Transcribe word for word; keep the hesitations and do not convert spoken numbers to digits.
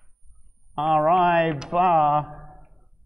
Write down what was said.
R I bar.